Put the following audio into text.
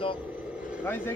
3, 6.